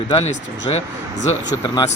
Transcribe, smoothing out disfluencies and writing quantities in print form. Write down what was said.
Відповідальність вже з 14.